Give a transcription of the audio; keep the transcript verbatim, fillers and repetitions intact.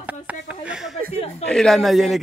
Son secos ellos por vestido. Y la Nayeli.